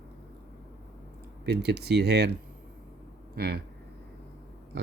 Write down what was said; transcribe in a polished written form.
เป็น 74 แทน เอา